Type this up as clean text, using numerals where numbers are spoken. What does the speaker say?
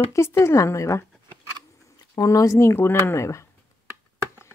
Creo que esta es la nueva. O no es ninguna nueva.